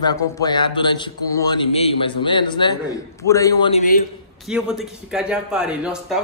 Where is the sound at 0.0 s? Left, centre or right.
Centre.